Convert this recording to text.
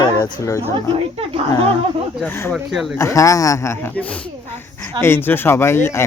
হয়ে গেছিলো ওই জন্য। হ্যাঁ। সবার খেয়াল রেখো। হ্যাঁ হ্যাঁ হ্যাঁ হ্যাঁ, এই যে সবাই।